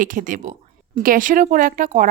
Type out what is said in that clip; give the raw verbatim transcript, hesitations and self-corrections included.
রেখে দেব। গ্যাসের ওপর একটা কড়া।